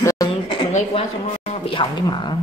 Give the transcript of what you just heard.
Đừng ấy quá cho nó bị hỏng cái mở.